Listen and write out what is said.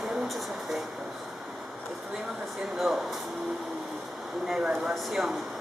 Hay muchos aspectos. Estuvimos haciendo una evaluación.